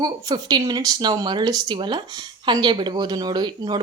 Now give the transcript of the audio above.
15 minutes ನಾವು ಮರಳಿಸ್ತೀವಲ್ಲ, ಹಾಗೆ ಬಿಡ್ಬೋದು. ನೋಡಿ.